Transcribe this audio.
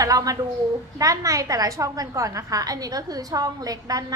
เรามาดูด้านในแต่ละช่องกันก่อนนะคะ อันนี้ก็คือช่องเล็กด้าน